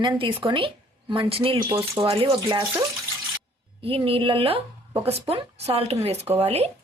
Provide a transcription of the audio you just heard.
గిన్నెను తీసుకొని మంచినీళ్ళు పోసుకోవాలి ఒక గ్లాసు. ఈ నీళ్ళల్లో ఒక స్పూన్ సాల్ట్ను వేసుకోవాలి.